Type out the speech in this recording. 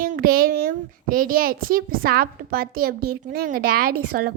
கிரேவியும் ரெடி ஆயிடுச்சு. இப்போ சாப்பிட்டு பார்த்து எப்படி இருக்குன்னு எங்கள் டேடி சொல்ல.